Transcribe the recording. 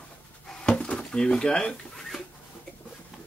Here we go.